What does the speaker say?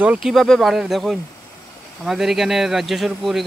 জল কিভাবে বাড়ে দেখুন। আমাদের এখানে রাজ্যেশ্বরপুর।